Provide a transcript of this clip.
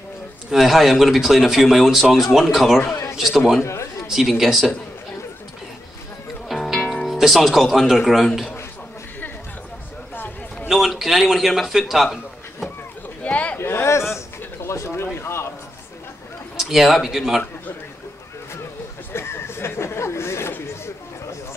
Hi, I'm going to be playing a few of my own songs, one cover, just the one. See if you can guess it. This song's called Underground. No one, can anyone hear my foot tapping? Yeah. Yes. Listen really hard. Yeah, that'd be good, Mark.